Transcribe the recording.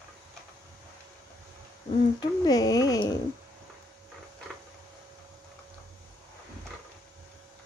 Muito bem.